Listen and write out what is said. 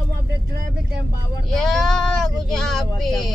Mau update traffic yang power. Ya, lagunya habis.